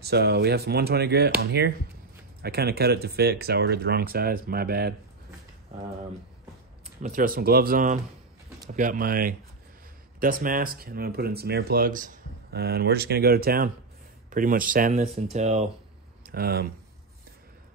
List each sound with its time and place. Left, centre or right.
0.0 s speech: right
7.0 s speech: right